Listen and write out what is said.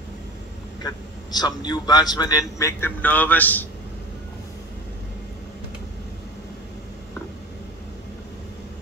Get some new batsmen in, make them nervous.